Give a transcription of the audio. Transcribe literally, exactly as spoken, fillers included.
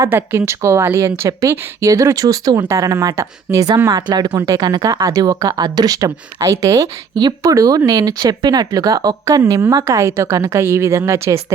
దక్కించుకోవాలి అని చెప్పి ఎదురు చూస్తూ ఉంటారనమాట. నిజం మాట్లాడుకుంటే కనుక అది ఒక అదృష్టం. అయితే ఇప్పుడు నేను చెప్పినట్లుగా ఒక్క నిమ్మకాయతో కనుక ఈ విధంగా చేస్తే.